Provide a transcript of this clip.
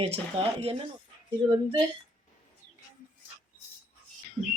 வச்சிருக்கா. இது என்ன? இது வந்து.